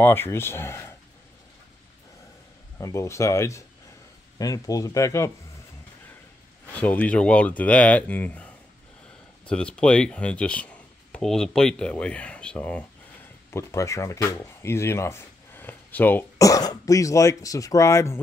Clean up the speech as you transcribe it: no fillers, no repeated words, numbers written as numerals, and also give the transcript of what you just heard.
Washers on both sides, and it pulls it back up. So these are welded to that and to this plate, and it just pulls the plate that way. So put the pressure on the cable. Easy enough. So please like, subscribe.